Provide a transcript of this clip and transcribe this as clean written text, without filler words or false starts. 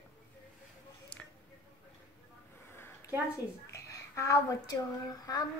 क्या चीज? हाँ बच्चों, हम।